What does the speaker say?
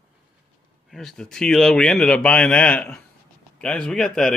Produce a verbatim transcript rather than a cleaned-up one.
There's the Tila. We ended up buying that. Guys, we got that.